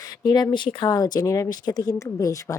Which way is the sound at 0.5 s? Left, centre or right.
Left.